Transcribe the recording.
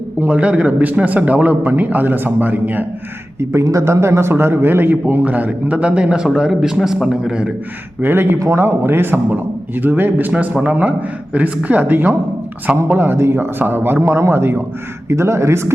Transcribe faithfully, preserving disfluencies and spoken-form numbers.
உங்கள்கிட்ட இருக்கிற பிஸ்னஸை டெவலப் பண்ணி அதில் சம்பாதிங்க. இப்போ இந்த தந்தை என்ன சொல்கிறாரு? வேலைக்கு போங்கிறாரு. இந்த தந்தை என்ன சொல்கிறாரு? பிஸ்னஸ் பண்ணுங்கிறாரு. வேலைக்கு போனால் ஒரே சம்பளம். இதுவே பிஸ்னஸ் பண்ணோம்னா ரிஸ்க்கு அதிகம், சம்பளம் அதிகம், ச வருமானமும் அதிகம். இதில் ரிஸ்க்.